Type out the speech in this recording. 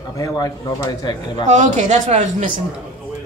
I pay a life, nobody attack anybody. Oh, okay, that's what I was missing.